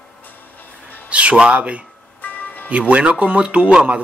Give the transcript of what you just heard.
Suave y bueno como tú, amado.